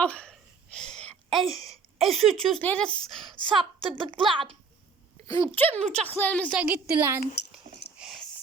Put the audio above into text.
S-300'leri saptırdık lan. Tüm uçaklarımız da gitti lan.